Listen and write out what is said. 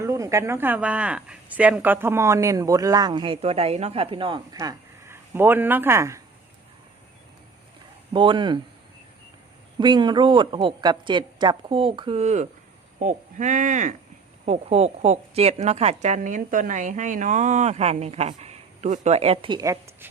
ลุ้นกันเนาะค่ะว่าเซียนกทมเน้นบนล่างให้ตัวใดเนาะค่ะ พี่น้องค่ะ บนเนาะค่ะ บน วิ่งรูด6กับ7จับคู่คือ6 5 6 6 6 7เนาะค่ะจะเน้นตัวไหนให้เนาะค่ะนี่ค่ะ ดูตัว S T S.